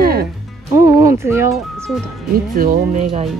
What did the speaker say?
うんうん、強そうだね。蜜多めがいい。